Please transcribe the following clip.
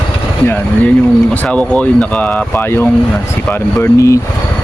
Yan, yan yung asawa ko, yung nakapayong, yan, si parang Bernie.